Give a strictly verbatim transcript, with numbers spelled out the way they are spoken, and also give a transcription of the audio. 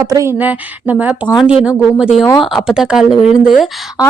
அப்புறம் என்ன, நம்ம பாண்டியனும் கோமதியும் அப்பத்தா காலில் விழுந்து.